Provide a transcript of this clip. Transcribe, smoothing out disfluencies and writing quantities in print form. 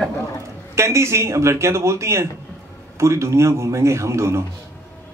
कहंदी सी, अब लड़कियां तो बोलती हैं, पूरी दुनिया घूमेंगे हम दोनों।